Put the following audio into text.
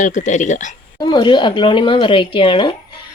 നിങ്ങൾക്ക് തരിക. ഒരു അഗ്ലോണിമ വെറൈറ്റിയാണ്.